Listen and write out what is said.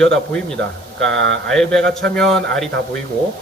다 보입니다. 그러니까 알배가 차면 알이 다 보이고.